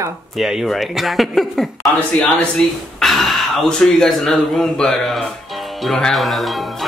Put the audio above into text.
Yeah, you're right. Exactly. Honestly, I will show you guys another room, but we don't have another room.